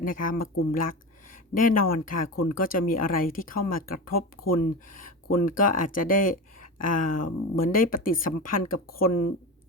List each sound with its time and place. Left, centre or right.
0.0 s speech: left
4.1 s speech: left
4.5 s speech: left